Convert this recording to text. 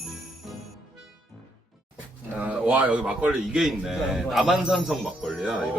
아, 와, 여기 막걸리 이게 있네. 남한산성 막걸리야.